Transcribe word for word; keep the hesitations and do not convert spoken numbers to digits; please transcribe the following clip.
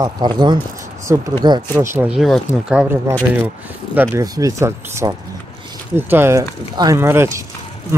Pardon, supruga je prošla životnu kalvariju da bi vi sad psovali. I to je, ajmo reći,